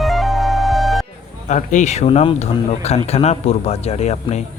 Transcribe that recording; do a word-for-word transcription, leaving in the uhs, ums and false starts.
আর এই সুনামধন্য খানখানাপুর বাজারে আপনি।